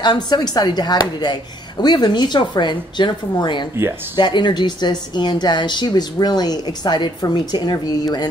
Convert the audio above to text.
I'm so excited to have you today. We have a mutual friend, Jennifer Moran. Yes. That introduced us, and she was really excited for me to interview you. And